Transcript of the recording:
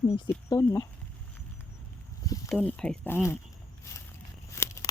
มี10ต้นเนาะ10ต้นไผ่ซัง